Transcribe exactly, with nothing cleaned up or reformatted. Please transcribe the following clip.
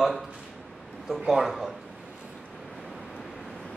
હોત તો કોણ હોત?